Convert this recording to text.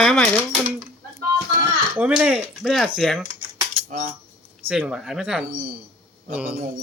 ใหม่เดี๋ยวมัน มันบอมา โอ้ยไม่ได้อัดเสียง เหรอ เซ็งว่ะอ่านไม่ทัน เราก็งง